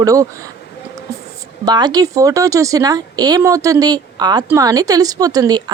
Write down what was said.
ఇప్పుడు బాగీ ఫోటో చూసినా ఏమవుతుంది, ఆత్మ అని తెలిసిపోతుంది.